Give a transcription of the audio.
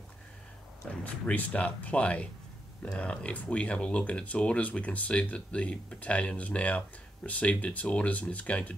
And restart play. Now, if we have a look at its orders, we can see that the battalion has now received its orders and is going to